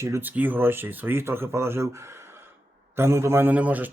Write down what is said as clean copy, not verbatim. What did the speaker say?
Людські гроші, і свої трохи положив. Та ну, думаю, ну не може ж.